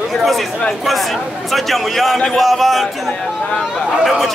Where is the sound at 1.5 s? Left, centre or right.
Centre.